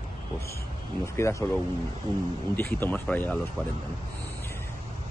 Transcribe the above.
Pues nos queda solo un dígito más para llegar a los 40, ¿no?